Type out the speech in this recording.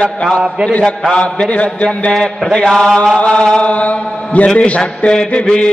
शक्ता व्यतिशक्ता व्यतिषज्यन्ते प्रजया। यदि शक्तेति।